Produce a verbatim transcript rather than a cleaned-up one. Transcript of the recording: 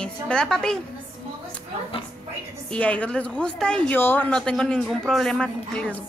¿Verdad, papi? Y a ellos les gusta y yo no tengo ningún problema con que les